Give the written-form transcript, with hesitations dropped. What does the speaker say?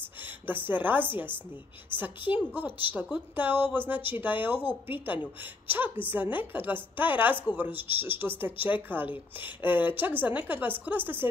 Da se razjasni sa kim god, šta god da je ovo, znači da je ovo u pitanju. Čak za nekad vas taj razgovor što ste čekali, čak za nekad vas, ko da ste se